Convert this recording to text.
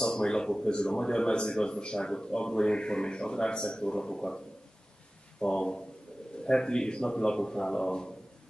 Szakmai lapok közül a Magyar Mezőgazdaságot, Agroinform és Agrárszektor lapokat, a heti és napi lapoknál a